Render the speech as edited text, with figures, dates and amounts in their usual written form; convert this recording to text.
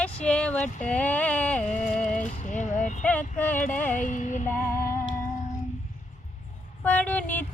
शेवट शेवट कडईला पडून.